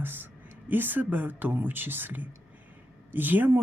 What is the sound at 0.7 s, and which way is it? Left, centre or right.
Speech, right.